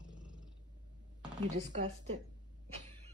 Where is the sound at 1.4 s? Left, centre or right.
Right.